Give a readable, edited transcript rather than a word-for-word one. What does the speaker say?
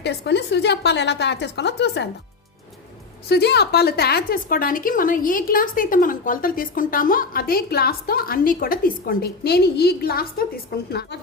పెట్టేసుకొని సుజీ అప్పాలు ఎలా తయారు చేసుకోవాలో చూసేద్దాం. సుజీ అప్పాలు తయారు చేసుకోవడానికి మనం ఏ గ్లాస్తో అయితే మనం కొలతలు తీసుకుంటామో అదే గ్లాస్తో అన్నీ కూడా తీసుకోండి. నేను ఈ గ్లాస్తో తీసుకుంటున్నాను.